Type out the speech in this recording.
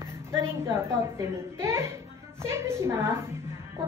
ドリンクを取ってみてシェイクします。こ